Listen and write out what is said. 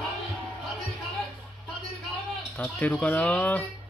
立ってるかな。